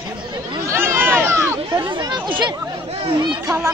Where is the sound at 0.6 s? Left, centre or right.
Right.